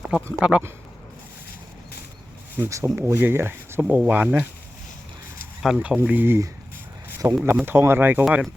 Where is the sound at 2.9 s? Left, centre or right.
Right.